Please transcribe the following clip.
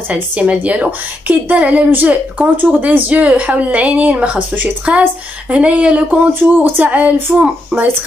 تاع الاستعمال ديالو. كيدار على الوجه، contour des yeux، حول العينين ما خاصوش يتقاس. هنايا le contour تاع الفم ما.